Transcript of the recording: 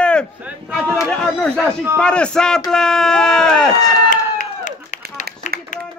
Ať je tady Arnošt dalších 50 let!